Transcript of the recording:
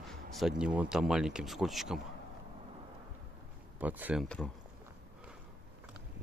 С одним вон там маленьким скольчиком по центру.